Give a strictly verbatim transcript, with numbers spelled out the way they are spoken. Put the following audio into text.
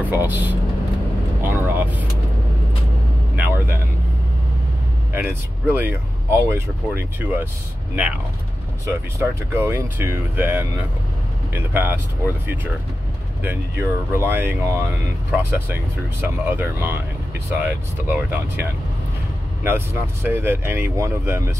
False, on or off, now or then. And it's really always reporting to us now. So if you start to go into then in the past or the future, then you're relying on processing through some other mind besides the lower Dantian. Now, this is not to say that any one of them is